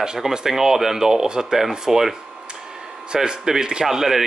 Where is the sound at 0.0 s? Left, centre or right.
Centre.